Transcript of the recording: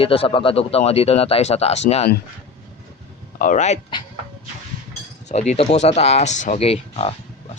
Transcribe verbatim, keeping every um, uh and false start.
Dito sa pagkadugtong, dito na tayo sa taas niyan. Alright. So dito po sa taas, okay. Ah,